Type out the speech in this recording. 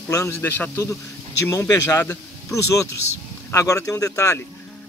Planos e deixar tudo de mão beijada para os outros. Agora tem um detalhe.